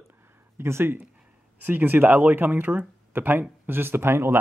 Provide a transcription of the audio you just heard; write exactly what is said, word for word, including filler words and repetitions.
You can see, see you can see the alloy coming through. The paint is just the paint or the